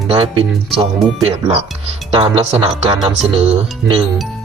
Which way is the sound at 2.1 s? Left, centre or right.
Centre.